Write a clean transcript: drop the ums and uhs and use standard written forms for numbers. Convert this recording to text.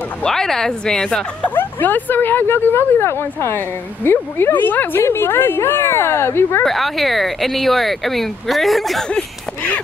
White ass Vans. Yo, so we had Yogi Mogi that one time. You know what? We were out here in New York. I mean, we're in.